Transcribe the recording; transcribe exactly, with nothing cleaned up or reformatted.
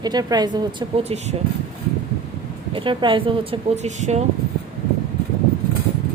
এটার প্রাইসও হচ্ছে পঁচিশশো। এটার প্রাইসও হচ্ছে পঁচিশশো।